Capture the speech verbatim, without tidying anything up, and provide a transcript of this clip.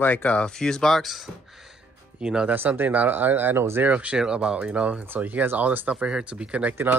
Like a fuse box, you know, that's something that I, I know zero shit about, you know. And so he has all the stuff right here to be connecting on.